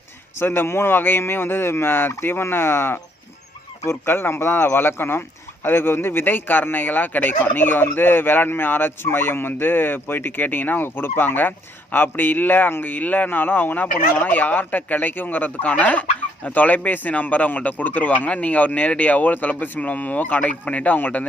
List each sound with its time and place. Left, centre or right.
0.3 s speech: left